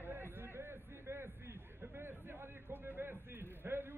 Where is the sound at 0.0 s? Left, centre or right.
Right.